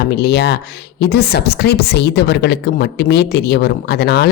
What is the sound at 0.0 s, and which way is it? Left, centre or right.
A woman's voice, left.